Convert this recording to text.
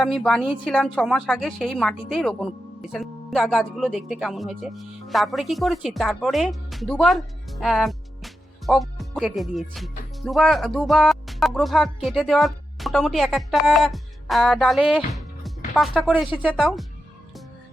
আমি বানিয়েছিলাম 6 মাস আগে, সেই মাটিতেই রোপণ করেছিলাম। গাছগুলো দেখতে কেমন হয়েছে। তারপরে কি করেছি, তারপরে দুবার কেটে দিয়েছি। দুবার অগ্রভাগ কেটে দেওয়ার মোটামুটি এক একটা ডালে 5টা করে এসেছে তাও।